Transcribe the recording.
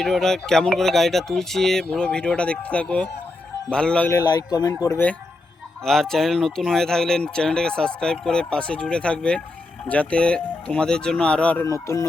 ভিডিওটা কেমন করে গাড়িটা তুলছি পুরো ভিডিওটা দেখতে থাকো। ভালো লাগলে লাইক কমেন্ট করবে, আর চ্যানেল নতুন হয়ে থাকলে চ্যানেলটাকে সাবস্ক্রাইব করে পাশে জুড়ে থাকবে, যাতে তোমাদের জন্য আরও আরও নতুন।